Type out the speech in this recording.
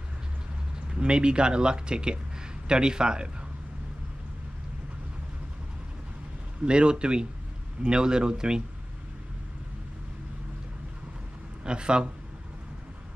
Maybe got a luck ticket. 35. Little 3. No little 3. A 4.